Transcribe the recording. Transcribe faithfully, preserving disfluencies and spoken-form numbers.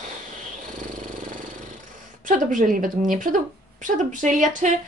Przedobrzyli według mnie, przedobrzyli, a czy